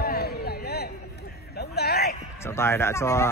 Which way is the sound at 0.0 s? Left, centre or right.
Left.